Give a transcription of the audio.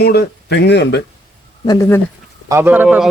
മൂട് തെങ്ങുണ്ട്. അതോ.